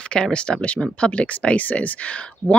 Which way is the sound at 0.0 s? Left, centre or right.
Centre.